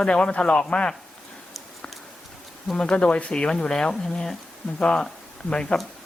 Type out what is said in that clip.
แสดงว่ามันถลอกมาก มันก็โดยสีมันอยู่แล้วใช่ไหมฮะมันก็เหมือนกับ